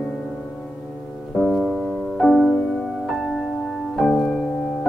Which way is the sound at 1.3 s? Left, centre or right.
Centre.